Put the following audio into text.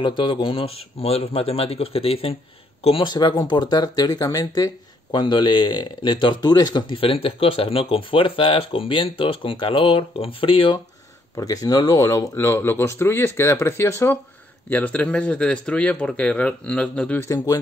Todo con unos modelos matemáticos que te dicen cómo se va a comportar teóricamente cuando le tortures con diferentes cosas, ¿no? Con fuerzas, con vientos, con calor, con frío, porque si no luego lo construyes, queda precioso y a los 3 meses te destruye porque no tuviste en cuenta.